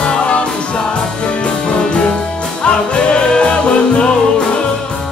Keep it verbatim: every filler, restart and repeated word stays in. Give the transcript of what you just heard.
Longest I can forget I've ever known her.